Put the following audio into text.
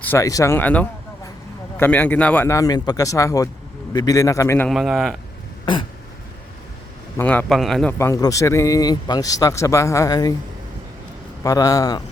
Sa isang ano, kami ang ginawa namin pagkasahod, bibili na kami ng mga pang ano, pang grocery, pang stock sa bahay para.